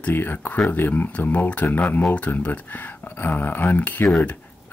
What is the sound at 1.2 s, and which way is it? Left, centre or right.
Speech, left.